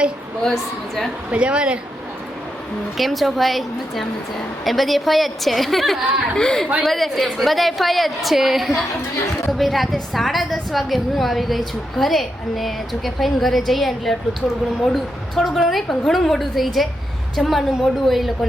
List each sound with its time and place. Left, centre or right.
0.4 s a woman's voice: centre
1.3 s a woman's voice: centre
3.0 s a woman's voice: centre